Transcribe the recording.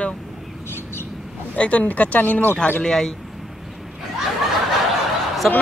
एक तो कच्चा नींद में उठा के ले आई। सपना।